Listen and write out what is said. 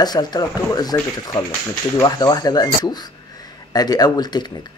أسهل ثلاث طرق إزاي بتتخلص. نبتدي واحدة واحدة بقى نشوف. ادي أول تكنيك.